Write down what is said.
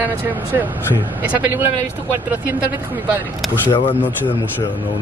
La noche del museo. Sí. Esa película me la he visto 400 veces con mi padre. Pues se llama Noche del Museo, no.